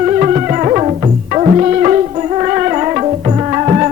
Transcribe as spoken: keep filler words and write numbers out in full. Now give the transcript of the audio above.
তার কলিজার।